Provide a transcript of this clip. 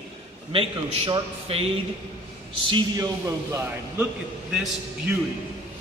Mako Shark Fade CVO Road Glide. Look at this beauty.